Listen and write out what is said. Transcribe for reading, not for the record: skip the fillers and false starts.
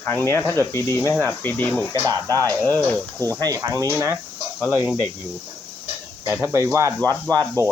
ครั้งเนี้ยถ้าเกิดปรีดีไม่ถนัดปรีดีหมุนกระดาษได้ เออครูให้ครั้งนี้นะเพราะเรายังเด็กอยู่ แต่ถ้าไปวาดวัดวาดโบสถ์